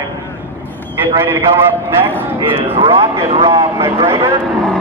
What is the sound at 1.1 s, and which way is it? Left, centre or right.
Speech, right.